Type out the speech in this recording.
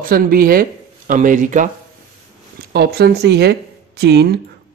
Option B है America, option C है चीन।